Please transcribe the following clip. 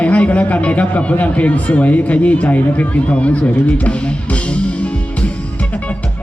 ให้ก็แล้วกันนะครับกับผลงานเพลงสวยขยี้ใจนะเพชรพินทองนี่สวยขยี้ใจไหม